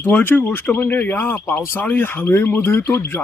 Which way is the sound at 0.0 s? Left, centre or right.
Left.